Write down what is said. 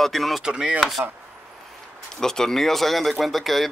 Tiene unos tornillos. Los tornillos, hagan de cuenta que hay